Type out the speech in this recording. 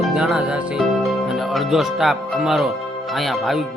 બગદાણા જશે અને અડધો સ્ટાફ અમારો અહીંયા ભાવિક.